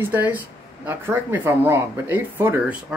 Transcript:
These days, now correct me if I'm wrong, but 8-footers